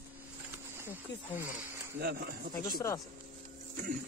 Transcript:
كيف حيمرق؟ لا. حيقص راسه.